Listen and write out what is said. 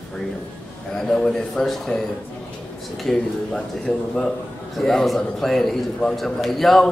Freedom. And I know when it first came, security was about to hit him up. Cause I was on the plane and he just walked up like, yo,